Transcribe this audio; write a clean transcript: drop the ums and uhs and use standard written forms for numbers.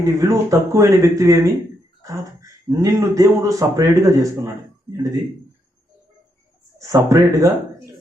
నీ విలువ తక్కువైన వ్యక్తివేమి కాదు. నిన్ను దేవుడు సపరేట్గా చేసుకున్నాడు. ఏంటిది? సపరేట్గా.